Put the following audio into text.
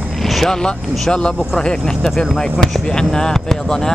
ان شاء الله، ان شاء الله بكره هيك نحتفل وما يكونش في عندنا فيضانات.